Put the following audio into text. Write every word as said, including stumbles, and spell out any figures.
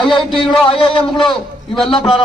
I I ಟಿಗಳು, I I ಎಂಗಳು ಇವೆಲ್ಲ ಪ್ರಾರಂಭ.